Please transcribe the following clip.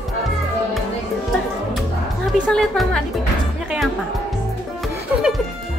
Nggak bisa lihat mama di kayak apa.